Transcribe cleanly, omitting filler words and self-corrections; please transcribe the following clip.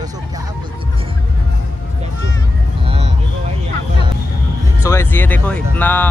So guys ये देखो इतना।